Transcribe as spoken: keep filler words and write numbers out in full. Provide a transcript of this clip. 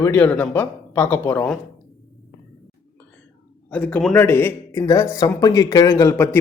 வீடியோவில் நம்ம பார்க்க போகிறோம். அதுக்கு முன்னாடி இந்த சம்பங்கி கிழங்கல் பற்றி.